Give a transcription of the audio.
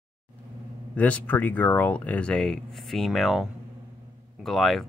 This pretty girl is a female Goliath.